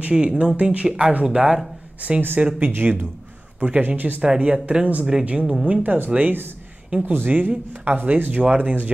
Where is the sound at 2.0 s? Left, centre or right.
Right.